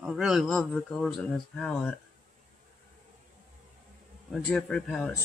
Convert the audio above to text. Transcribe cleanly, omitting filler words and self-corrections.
I really love the colors in this palette. My Jeffree palette.